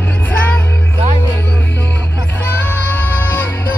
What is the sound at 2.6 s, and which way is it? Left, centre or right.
Music, left.